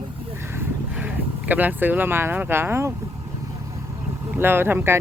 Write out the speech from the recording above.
กำลังซื้อเรามาแล้วนะครับ เราทำการ